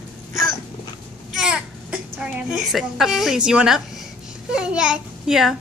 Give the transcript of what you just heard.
Sorry, I'm Sit up, please. You want up? Yes. Yeah.